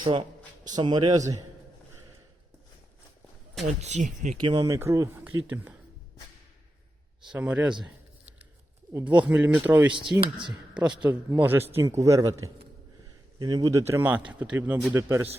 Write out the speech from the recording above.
Що саморези, оці, якими ми крутимо, саморези у 2-мм стінці просто може стінку вирвати і не буде тримати. Потрібно буде.